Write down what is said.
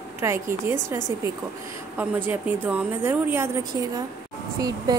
Try कीजिए इस recipe को और मुझे अपनी दुआओं में ज़रूर याद रखिएगा। फीडबैक।